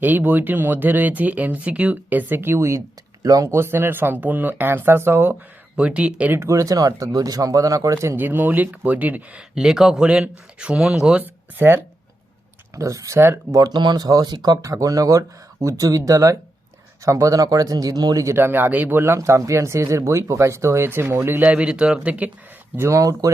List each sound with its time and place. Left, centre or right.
0.0 s speech: right
5.7 s speech: centre
6.5 s speech: right
8.1 s speech: right
9.6 s speech: centre
11.2 s speech: right
12.7 s speech: right
13.1 s speech: right
13.5 s speech: right
14.6 s speech: right
18.3 s speech: right
21.4 s speech: centre
22.7 s speech: right